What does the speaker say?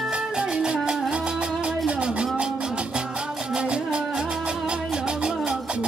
La ilaha illallah.